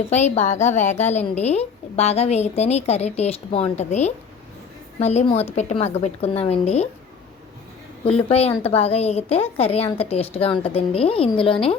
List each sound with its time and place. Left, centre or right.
0.1 s a woman's voice: left
8.3 s a woman's voice: left